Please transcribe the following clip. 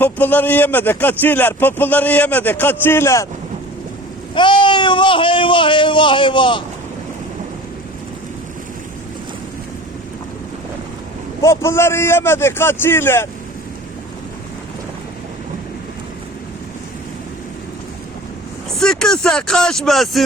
Popoları yemedi, kaçıyorlar. Popoları yemedi, kaçıyorlar. Eyvah eyvah eyvah eyvah. Popoları yemedi, kaçıyorlar. Sıkıysa kaçmasın.